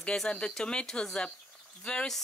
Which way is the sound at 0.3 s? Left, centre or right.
Left.